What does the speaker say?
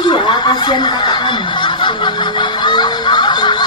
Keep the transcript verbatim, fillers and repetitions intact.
Iya, kasihan kakak kamu.